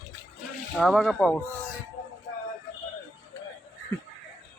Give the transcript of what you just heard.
हा बघा पाऊस.